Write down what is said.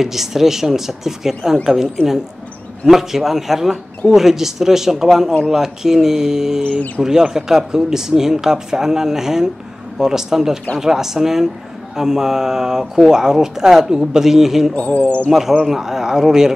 Registration certificate aan qabin inaan markiiba aan xirna. Kuwa registration qabaan oo laakiin guryaalka qaabkay u dhisan yihiin qaab fiican aan ahayn oo standardka aan raacsaneyn, ama kuwa caruurta aada ugu badan yihiin oo mar horena caruur yar.